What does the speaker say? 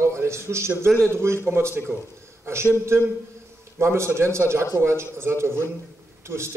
Ale su hišće wjele druhich pomocnikow. A wšěm tym mamy so dźensa dźakować, zo to wón tu steji.